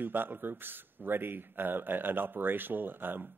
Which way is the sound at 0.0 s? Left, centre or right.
Right.